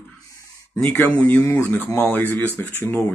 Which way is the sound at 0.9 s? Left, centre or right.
Left.